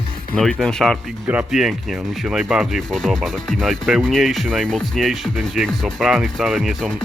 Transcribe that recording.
No i ten Sharpik gra pięknie, on mi się najbardziej podoba, taki najpełniejszy, najmocniejszy ten dźwięk. Soprany wcale nie są